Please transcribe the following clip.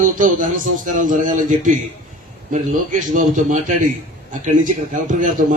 దహన సంస్కారాలు జరగాలని చెప్పి మరి లోకేష్ బాబుతో మాట్లాడి అక్కడి నుంచి ఇక్కడ కలెక్టర్ గారితో.